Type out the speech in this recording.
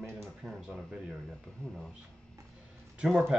Made an appearance on a video yet, but who knows. Two more packs.